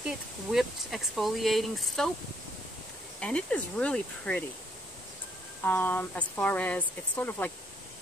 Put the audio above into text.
Whipped exfoliating soap, and it is really pretty. As far as it's sort of like